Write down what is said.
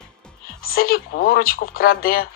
В селі курочку вкраде.